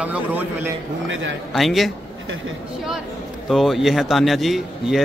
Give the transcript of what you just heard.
हम लोग रोज मिले, घूमने जाए। आएंगे? Sure. तो ये है तान्या जी, ये।